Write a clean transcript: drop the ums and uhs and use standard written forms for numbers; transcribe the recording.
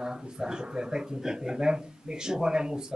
Átúszások tekintetében. Még soha nem úsztak.